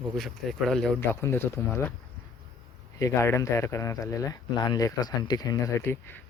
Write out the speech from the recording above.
बघू शकता, एक वेळा लेआउट दाखवून देतो तुम्हाला. हे गार्डन तयार करण्यात आलेलं आहे लहान लेकरासाठी खेळण्यासाठी.